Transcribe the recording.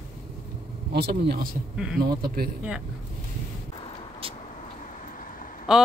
Asa man niya kasi? No, tapi. Yeah.